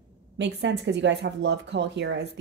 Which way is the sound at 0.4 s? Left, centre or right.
Right.